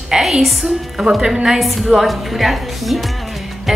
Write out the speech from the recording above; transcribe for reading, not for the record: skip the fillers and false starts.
É isso, eu vou terminar esse vlog por aqui.